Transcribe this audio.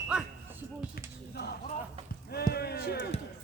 15, 17. 10분.